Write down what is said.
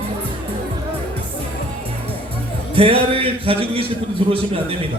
대야를 가지고 계실 분들 들어오시면 안 됩니다.